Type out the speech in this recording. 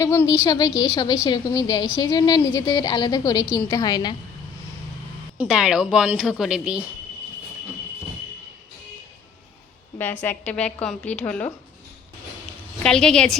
যেরকম দিই সবাইকে, সবাই সেরকমই দেয়, সেই জন্য আর নিজেদের আলাদা করে কিনতে হয় না। দাঁড়াও, বন্ধ করে দিই। ব্যাস, একটা ব্যাগ কমপ্লিট হলো। কালকে গেছি।